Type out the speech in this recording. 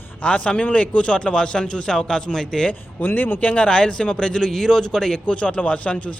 ఆ సమయంలో ఎక్కువ చోట్ల వర్షాలను చూసే అవకాశం అయితే ఉంది. ముఖ్యంగా రాయలసీమ ప్రజలు ఈ రోజు కూడా ఎక్కువ చోట్ల వర్షాలను చూసే